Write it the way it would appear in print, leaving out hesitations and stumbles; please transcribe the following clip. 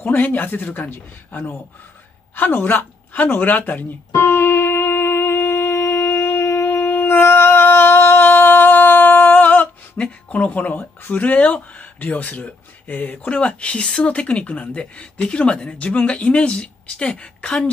この辺に当ててる感じ。歯の裏あたりに、ね、この震えを利用する。これは必須のテクニックなんで、できるまでね、自分がイメージして感じ